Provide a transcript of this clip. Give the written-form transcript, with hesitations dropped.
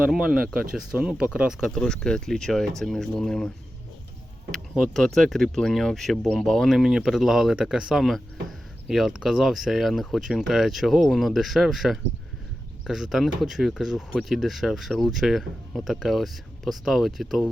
Нормальне качество, ну, покраска трошки відрізняється між ними. От оце кріплення взагалі бомба. Вони мені предлагали таке саме. Я відказався, я не хочу. Він каже: "Чого, воно дешевше?" Кажу: "Та не хочу", я кажу, хоч і дешевше. Лучше отаке ось поставити, і то.